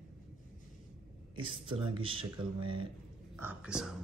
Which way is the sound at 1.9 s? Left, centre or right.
Centre.